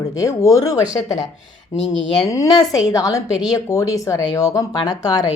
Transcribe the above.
ஒரு வருஷத்தில் நீங்கள் என்ன செய்தாலும் பெரிய கோடீஸ்வர யோகம், பணக்கார.